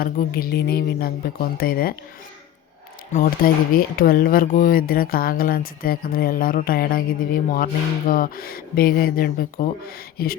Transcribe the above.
ಗಿಲ್ಲಿನೇ win ಆಗಬೇಕು ಅಂತ ಇದೆ. ನೋಡ್ತಾ ಇದ್ದೀವಿ. 12ವರೆಗೂ ಎದ್ದಿರೋಕ್ಕಾಗಲ್ಲ ಅನಿಸುತ್ತೆ, ಯಾಕಂದರೆ ಎಲ್ಲರೂ ಟಯರ್ಡ್ ಆಗಿದ್ದೀವಿ. ಮಾರ್ನಿಂಗ್ ಬೇಗ ಎದ್ದೇಳಬೇಕು. ಎಷ್ಟು.